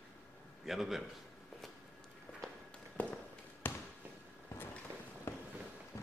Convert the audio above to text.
Ya nos vemos.